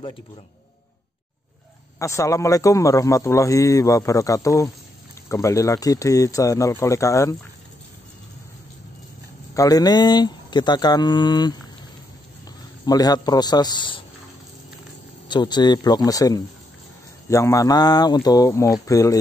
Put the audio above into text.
Di bureng. Assalamualaikum warahmatullahi wabarakatuh. Kembali lagi di channel Kolik KN. Kali ini kita akan melihat proses cuci blok mesin, yang mana untuk mobil.